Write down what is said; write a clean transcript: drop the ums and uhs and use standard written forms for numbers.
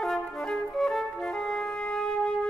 (no speech)